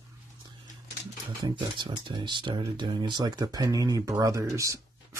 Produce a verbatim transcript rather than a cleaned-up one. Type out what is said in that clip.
I think that's what they started doing. It's like the Panini Brothers.